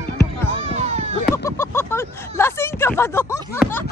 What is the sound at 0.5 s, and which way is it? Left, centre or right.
Music, centre.